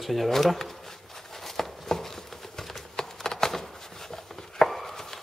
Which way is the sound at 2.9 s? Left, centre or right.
Centre.